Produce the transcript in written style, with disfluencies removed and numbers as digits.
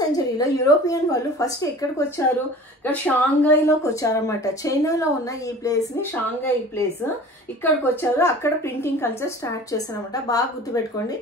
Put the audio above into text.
సెంచరీలో European వాళ్ళు first ఎక్కడికి వచ్చారు? ఇక్కడ షాంఘైలోకి వచ్చారన్నమాట. చైనాలో ఉన్న ఈ ప్లేస్ని షాంఘై ప్లేస్, ఇక్కడికి వచ్చారు. అక్కడ printing culture start చేశారన్నమాట. బాగా గుర్తుపెట్టుకోండి.